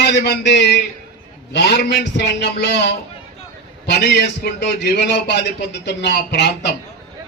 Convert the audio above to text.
మంది గార్మెంట్స్ రంగంలో పని చేసుకుంటూ జీవనోపాధి పొందుతున్న ప్రాంతం.